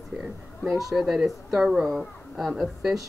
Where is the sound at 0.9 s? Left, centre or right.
Centre.